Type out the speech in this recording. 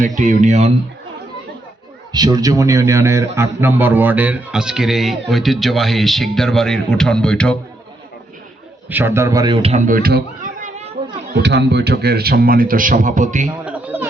একটি ইউনিয়ন সূর্যমণি ইউনিয়নের ৮ নম্বর ওয়ার্ডের আজকের এই ঐতিহ্যবাহী শিকদার বাড়ির উঠান বৈঠক, সর্দার বাড়ির উঠান বৈঠক, উঠান বৈঠকের সম্মানিত সভাপতি।